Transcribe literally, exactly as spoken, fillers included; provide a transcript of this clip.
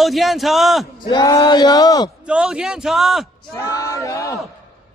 周天成，加油！周天成，加油！